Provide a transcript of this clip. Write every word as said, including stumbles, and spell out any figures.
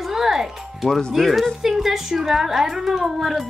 Look. What is this? These are the things that shoot out. I don't know what